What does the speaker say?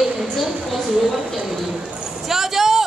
Enter 401, get ready. 加油！